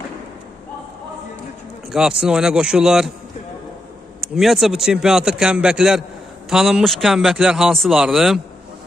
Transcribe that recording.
Qapısını oyuna qoşurlar. Ümumiyyətcə bu çempionatda kəmbəklər, tanınmış kəmbəklər hansılardır?